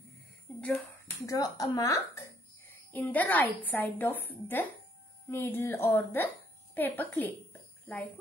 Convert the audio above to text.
Draw a mark in the right side of the needle or the paper clip like.